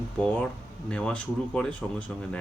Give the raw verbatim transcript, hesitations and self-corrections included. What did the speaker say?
পর নেওয়া শুরু করে, সঙ্গে সঙ্গে নেয়।